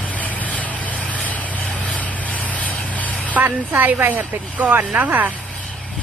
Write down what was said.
ปั่นใส่ไว้ให้เป็นก้อนเนาะค่ะ